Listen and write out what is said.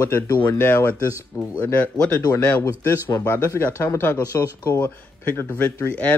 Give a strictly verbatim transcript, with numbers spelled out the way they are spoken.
What they're doing now at this, what they're doing now with this one. But I definitely got Tama Tonga Solo Sikoa picked up the victory.